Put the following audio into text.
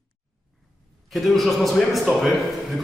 Kiedy już rozmasujemy stopy,